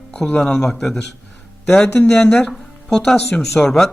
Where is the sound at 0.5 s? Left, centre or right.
Centre.